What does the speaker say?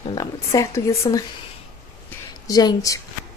Não dá muito certo isso, né? Gente,